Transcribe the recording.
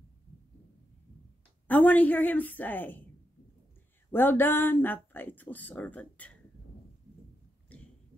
I want to hear him say, "Well done, my faithful servant."